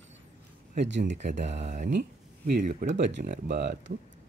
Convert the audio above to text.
బజ్జుంది కదా అని వీళ్ళు కూడా బజ్జున్నారు బాతు.